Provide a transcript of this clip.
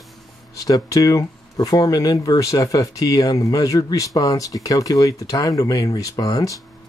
Step 2, perform an inverse FFT on the measured response to calculate the time domain response.